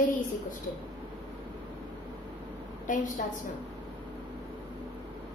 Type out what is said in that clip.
Very easy question. Time starts now.